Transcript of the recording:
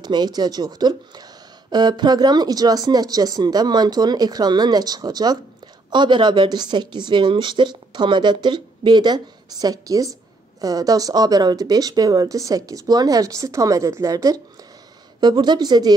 Etməyə ehtiyac yoxdur. Proqramın icrası nəticəsində monitorun ekranına nə çıxacaq? A bərabərdir 8 verilmişdir, tam ədəddir. B də 8, daha doğrusu A bərabərdir 5, B bərabərdir 8. Bunların hər ikisi tam ədədlərdir. Və burada bizə deyir,